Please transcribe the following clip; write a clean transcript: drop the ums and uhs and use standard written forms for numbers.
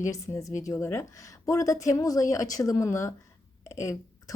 Videoları. Bu arada Temmuz ayı açılımını